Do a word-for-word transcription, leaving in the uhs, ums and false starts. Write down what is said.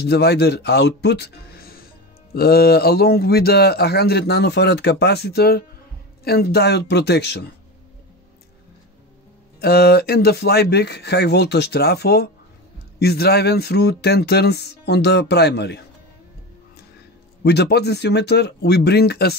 Divider output, uh, along with a hundred nanofarad capacitor and diode protection. Uh, and the flyback high voltage trafo is driven through ten turns on the primary. With the potentiometer we bring a